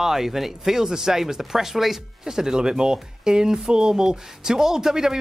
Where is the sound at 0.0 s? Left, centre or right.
Centre.